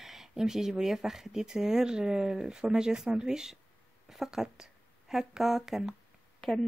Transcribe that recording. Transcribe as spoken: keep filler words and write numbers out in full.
يمشي يجيبوا ليا. فخديت غير ال fromage sandwich فقط هكا كان. كان.